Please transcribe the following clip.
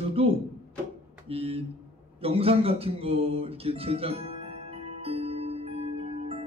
이 영상 같은 거 이렇게 제작.